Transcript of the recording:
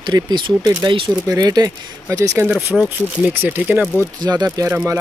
3 piece suit है, 250 रुपये rate है। अच्छा, इसके अंदर frock suit mix है, ठीक है ना। बहुत ज़्यादा प्यारा माल।